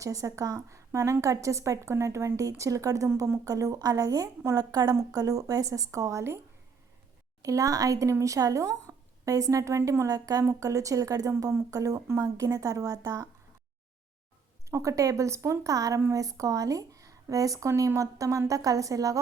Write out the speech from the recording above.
చేసాక మనం కట్ చేసి పెట్టుకున్నటువంటి చిలకడ దుంప ముక్కలు అలాగే ములక్కాడ ముక్కలు వేసేసుకోవాలి. ఇలా 5 నిమిషాలు వేసినటువంటి ములక్కాయ ముక్కలు, చిలకడ దుంప ముక్కలు మగ్గిన తర్వాత 1 టేబుల్ స్పూన్ కారం వేసుకోవాలి. వేసుకొని మొత్తం అంతా కలిసేలాగా.